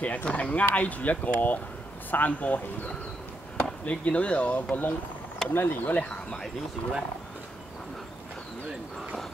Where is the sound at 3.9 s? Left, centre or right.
Left.